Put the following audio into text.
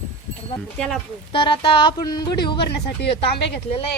त्याला. तर आता आपण गुढी उभारण्यासाठी तांब्या घेतलेला आहे.